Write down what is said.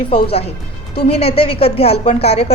फौज आहे. तुम्ही नेते विकत घ्याल, पण कार्यकर्ते.